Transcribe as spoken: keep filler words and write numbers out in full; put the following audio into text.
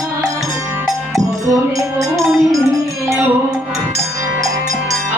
বদনে বলিও।